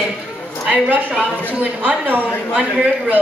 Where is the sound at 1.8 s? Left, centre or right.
Right.